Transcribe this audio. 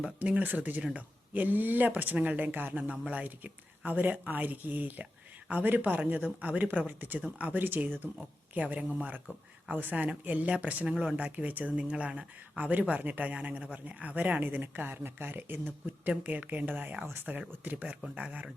നിങ്ങൾ ശ്രദ്ധിച്ചിട്ടുണ്ടോ? എല്ലാ പ്രശ്നങ്ങളുടെയും കാരണം നമ്മളായിരിക്കും, അവർ ആയിരിക്കുകയില്ല. അവർ പറഞ്ഞതും അവർ പ്രവർത്തിച്ചതും അവർ ചെയ്തതും ഒക്കെ അവരങ്ങ് മറക്കും. അവസാനം എല്ലാ പ്രശ്നങ്ങളും ഉണ്ടാക്കി വെച്ചത് നിങ്ങളാണ്, അവർ പറഞ്ഞിട്ടാണ് ഞാനങ്ങനെ പറഞ്ഞത്, അവരാണ് ഇതിന് കാരണക്കാർ എന്ന് കുറ്റം കേൾക്കേണ്ടതായ അവസ്ഥകൾ ഒത്തിരി പേർക്കുണ്ടാകാറുണ്ട്.